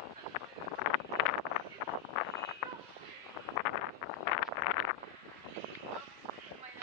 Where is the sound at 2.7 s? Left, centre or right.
Right.